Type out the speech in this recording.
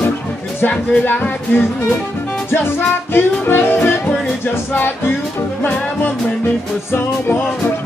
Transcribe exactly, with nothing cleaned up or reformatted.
Exactly like you. Just like you, baby, pretty just like you. Mama made me for someone.